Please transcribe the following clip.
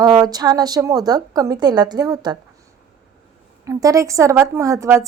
छान असे मोदक कमी तेलातले होतात. तर एक सर्वात महत्त्वाचं.